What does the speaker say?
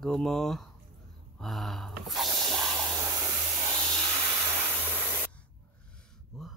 Gomo. Wow.